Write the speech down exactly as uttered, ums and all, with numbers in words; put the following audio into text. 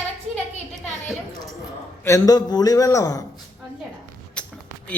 ഇറച്ചിയിലൊക്കെ ഇട്ടിട്ടാണേലും. എന്തോ പുളിവെള്ളമാ. അല്ലടാ.